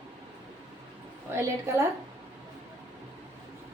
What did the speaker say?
Violet colour.